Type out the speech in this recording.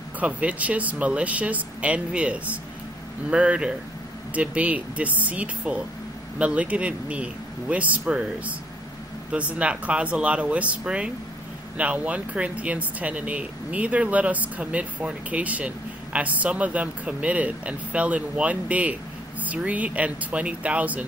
Covetous, malicious, envious, murder, debate, deceitful, malignantly, whisperers. Doesn't that cause a lot of whispering? Now 1 Corinthians 10:8, neither let us commit fornication, as some of them committed and fell in one day 23,000.